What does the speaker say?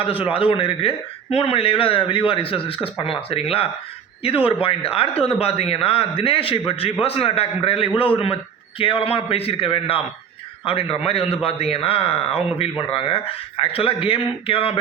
சொல்லுவோம். அது ஒன்று இருக்குது. 3 மணி லைவில் அதை விரிவாக டிஸ்கஸ் பண்ணலாம், சரிங்களா? இது ஒரு பாயிண்ட். அடுத்து வந்து பார்த்தீங்கன்னா தினேஷை பற்றி பர்சனல் அட்டாக் முறையில் இவ்வளோ நம்ம கேவலமாக பேசியிருக்க வேண்டாம் அப்படின்ற மாதிரி வந்து பார்த்தீங்கன்னா அவங்க ஃபீல் பண்ணுறாங்க. ஆக்சுவலாக கேம் கேவலமாக.